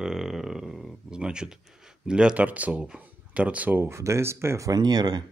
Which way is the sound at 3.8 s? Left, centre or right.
Right.